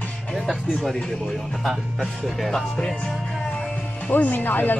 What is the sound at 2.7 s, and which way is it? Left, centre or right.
Music, centre.